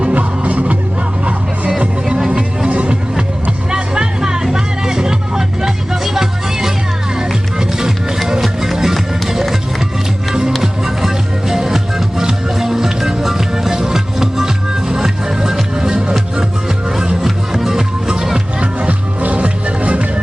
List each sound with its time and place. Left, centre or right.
0.0 s music: right
2.0 s music: centre
2.6 s music: right
3.7 s music: right
10.6 s music: centre
17.2 s music: centre; by 20.2 s right